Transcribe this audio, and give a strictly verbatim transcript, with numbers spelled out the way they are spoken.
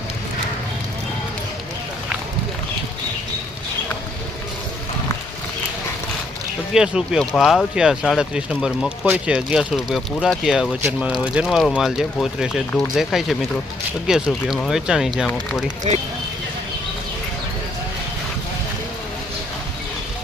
અગિયારસો રૂપિયા ભાવ છે. આ સાડત્રીસ નંબર મગફળી છે, અગિયારસો રૂપિયા પૂરા થયા. વજનમાં વજનવાળો માલ છે, ફોતરે છે, દૂર દેખાય છે મિત્રો. અગિયારસો રૂપિયામાં વેચાણી છે આ મગફળી.